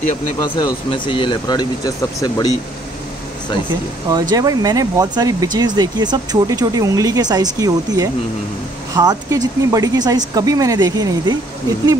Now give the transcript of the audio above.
अपने पास है, उसमें से ये लेपराडी बिचेस सबसे बड़ी साइज की है। जय भाई, मैंने बहुत सारी बिचेस देखी है, सब छोटी छोटी उंगली के साइज़ की होती है। हाथ के जितनी बड़ी की साइज़ कभी मैंने देखी नहीं थी। इतनी।